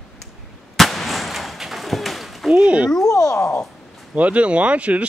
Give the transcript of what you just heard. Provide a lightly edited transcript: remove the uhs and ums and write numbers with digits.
Ooh. Cool. Well, it didn't launch it, it just